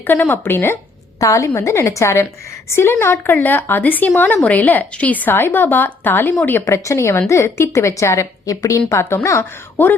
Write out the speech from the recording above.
இருக்கணும் அப்படின்னு தாலிம் வந்து நினைச்சாரு. சில நாட்கள்ல அதிசயமான முறையில ஸ்ரீ சாய்பாபா தாலிமுடைய பிரச்சனைய வந்து தீர்த்து வச்சாரு. எப்படின்னு பார்த்தோம்னா, ஒரு